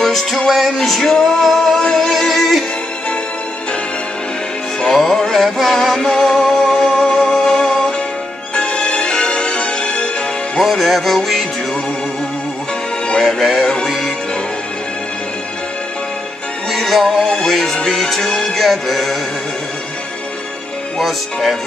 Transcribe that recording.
To enjoy forevermore. Whatever we do, wherever we go, we'll always be together, whatever.